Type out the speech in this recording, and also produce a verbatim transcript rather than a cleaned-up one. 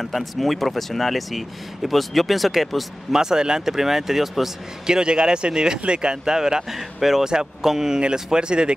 Cantantes muy profesionales y, y pues yo pienso que pues más adelante, primeramente Dios, pues quiero llegar a ese nivel de cantar, ¿verdad? Pero o sea, con el esfuerzo y dedicación.